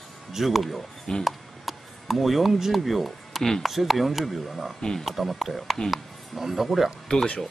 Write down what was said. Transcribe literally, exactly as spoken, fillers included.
じゅうごびょう。うん。もうよんじゅうびょう、うん。せいぜいよんじゅうびょうだな。うん。固まったよ。うん。なんだこりゃ。どうでしょう。